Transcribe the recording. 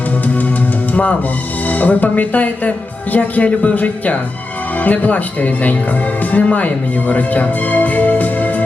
Мамо, ви пам'ятаєте, як я любив життя? Не плачте, рідненька, немає мені вороття.